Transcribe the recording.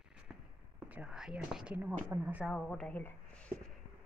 So, ayun, kinuha ko ng asawa ko dahil.